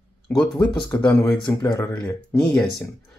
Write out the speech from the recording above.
Год выпуска данного экземпляра реле не ясен.